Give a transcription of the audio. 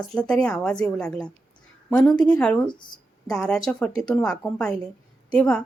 कसला तरी आवाज येऊ लागला. म्हणून तिने हळूच दाराच्या फटीतून वाकून पाहिले तेव्हा.